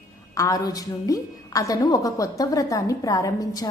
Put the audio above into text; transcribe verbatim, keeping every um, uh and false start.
ఆ రోజు నుండి అతను ఒక కొత్త వ్రతాన్ని ప్రారంభించాడు.